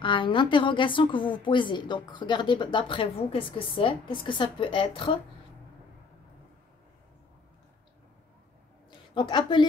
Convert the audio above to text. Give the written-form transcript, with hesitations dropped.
À une interrogation que vous vous posez. Donc, regardez d'après vous, qu'est-ce que c'est? Qu'est-ce que ça peut être? Donc, appelez.